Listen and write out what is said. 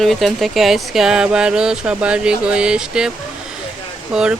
বিতান থেকে আজকে আবারও সবার রিকোয়েস্টে 4।